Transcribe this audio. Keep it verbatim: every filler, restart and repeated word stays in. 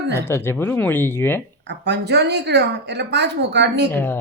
આ તો જબરું મળી ગયું હે. આ પંજો નીકળ્યો એટલે પાંચમું કાર્ડ નીકળ્યું. હા.